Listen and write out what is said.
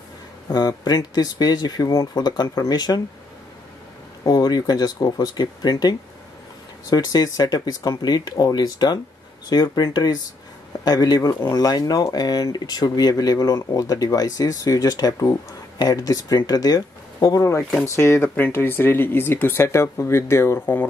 Print this page if you want for the confirmation, or you can just go for skip printing. So it says setup is complete, all is done. So your printer is available online now, and it should be available on all the devices. So you just have to add this printer there. Overall, I can say the printer is really easy to set up with your home.